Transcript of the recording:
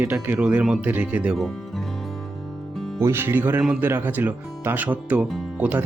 এটাকে রোদের মধ্যে রেখে দেব। ওই সিঁড়িঘরের মধ্যে রাখা ছিল, তা সত্ত্বেও কোথা।